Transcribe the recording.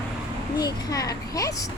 นี่ค่ะ Catch.